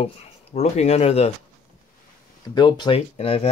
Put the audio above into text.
We're looking under the build plate, and I've